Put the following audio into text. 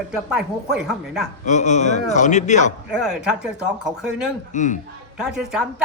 จะไปหัวค่อยห้องไหนนะ เออเออเออเขานิดเดียว เออถ้าที่สองเขาเคยนึง อืม ถ้าที่สาม